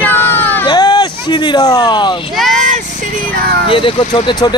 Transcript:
जय श्री राम, जय श्री राम। ये देखो छोटे छोटे।